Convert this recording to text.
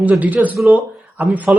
যে ডিটেলসগুলো আমি ফলো।